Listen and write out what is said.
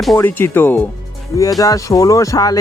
পরিচিত। 2016 সালে।